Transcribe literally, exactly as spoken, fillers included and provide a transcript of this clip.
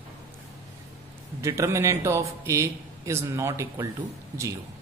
Determinant of A is not equal to zero.